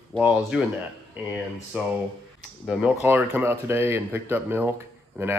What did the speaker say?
while I was doing that. And so the milk hauler had come out today and picked up milk. And then